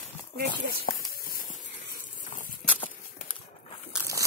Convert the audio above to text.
ঠিক আছে।